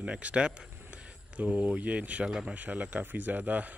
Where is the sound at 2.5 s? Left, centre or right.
Right.